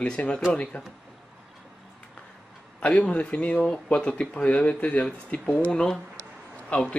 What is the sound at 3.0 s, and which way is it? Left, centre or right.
Speech, left.